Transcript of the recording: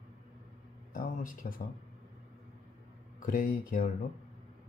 다운을 시켜서 gray 계열로.